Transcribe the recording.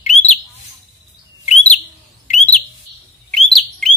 (no speech)